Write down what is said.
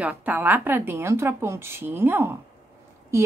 Ó, tá lá pra dentro a pontinha, ó. E